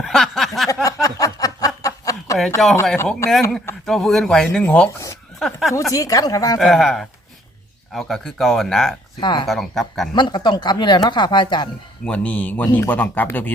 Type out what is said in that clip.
ข่อยให้เจ้าข่อย61ตัวผู้อื่นข่อย16 สูสีกันค่ะว่า เออเอาก็คือเก่าหั่นนะ ค่ะ มันก็ต้องกลับกัน มันก็ต้องกลับอยู่แล้วเนาะค่ะพระอาจารย์ งวดนี้บ่ต้องกลับเด้อพี่